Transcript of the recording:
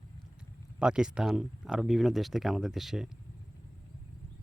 পাকিস্তান, আরও বিভিন্ন দেশ থেকে আমাদের দেশে।